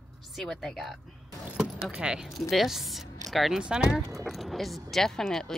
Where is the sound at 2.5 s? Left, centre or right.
Centre.